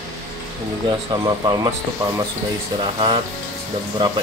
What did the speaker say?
Dan juga sama Palmas tuh, Palmas sudah istirahat, sudah beberapa